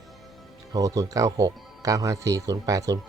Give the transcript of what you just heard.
โทร 096 954 0808